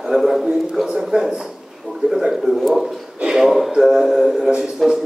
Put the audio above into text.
Ale brakuje mi konsekwencji, bo gdyby tak było, to te rasistowskie